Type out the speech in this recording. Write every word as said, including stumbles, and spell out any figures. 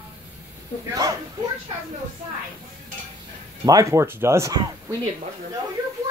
No, the porch has no sides. My porch does. We need mudroom. No, your porch.